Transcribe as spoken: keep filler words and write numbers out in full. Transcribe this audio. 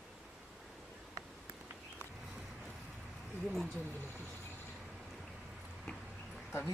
ఇది మంచిగా ఉంది లొకేషన్.